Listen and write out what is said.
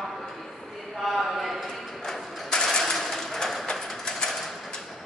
Cookies. Oh yeah, you need cookies.